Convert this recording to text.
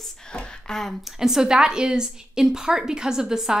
And so that is in part because of the size.